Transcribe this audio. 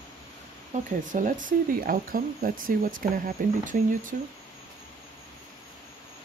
Okay, so let's see the outcome. Let's see what's going to happen between you two.